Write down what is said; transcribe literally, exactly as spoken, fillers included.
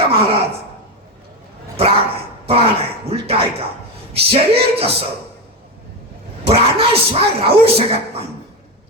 महाराज प्राण आहे, प्राण आहे. उलट आहे का? शरीर कसं प्राणाशिवाय राहू शकत नाही.